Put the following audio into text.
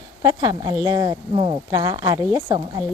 พระธรรมอันเลิศ หมู่พระอริยสงฆ์อัน